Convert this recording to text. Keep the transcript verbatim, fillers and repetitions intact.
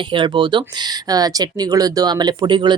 ಹೇಳ್ಬೋದು. ಚಟ್ನಿಗಳದ್ದು ಆಮೇಲೆ ಪುಡಿಗಳು.